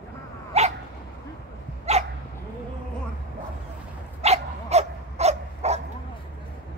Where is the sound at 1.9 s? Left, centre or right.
Right.